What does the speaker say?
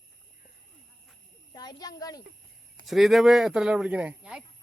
ശ്രീദേവ് എത്രയിലാണ് പഠിക്കണേ?